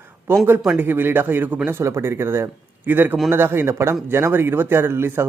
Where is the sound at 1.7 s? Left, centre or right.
Right.